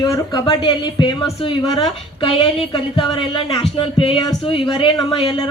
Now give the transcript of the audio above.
ಇವರು ಕಬಡ್ಡಿಯಲ್ಲಿ ಫೇಮಸ್ಸು. ಇವರ ಕೈಯಲ್ಲಿ ಕಲಿತವರೆಲ್ಲ ನ್ಯಾಷನಲ್ ಪ್ಲೇಯರ್ಸು. ಇವರೇ ನಮ್ಮ ಎಲ್ಲರ.